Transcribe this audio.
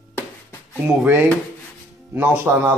Como veem, não está nada.